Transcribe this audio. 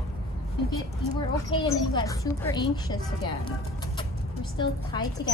You were okay and then you got super anxious again. We're still tied together.